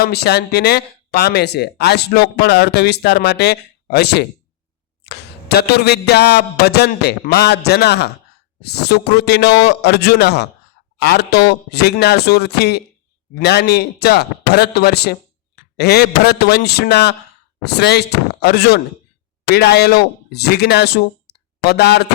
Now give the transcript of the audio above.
શાંતિને પામે છે. આ શ્લોક પણ અર્થ વિસ્તાર માટે હશે. ચતુર્વિદ્યા ભજન્તે મા જનાઃ સુકૃતિનો અર્જુન આર્તો જિજ્ઞાસુર્થી જ્ઞાની ચ ભરતવર્ષ. હે ભરતવંશના શ્રેષ્ઠ અર્જુન, પીડાયેલો, જિજ્ઞાસુ, પદાર્થ.